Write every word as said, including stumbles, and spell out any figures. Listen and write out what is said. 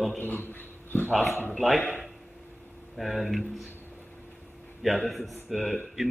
Onto the task you would like. And yeah, this is the